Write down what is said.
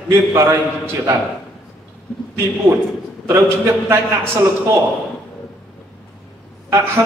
មានបារីជាដើម។ ទី4 ត្រូវឈ្នះផ្នែកអសីលធម៌អហិ